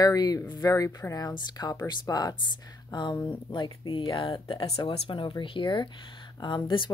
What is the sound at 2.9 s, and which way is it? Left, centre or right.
Speech, left.